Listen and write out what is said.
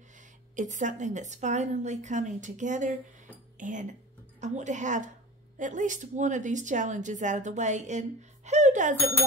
It's something that's finally coming together, and I want to have at least one of these challenges out of the way. And who doesn't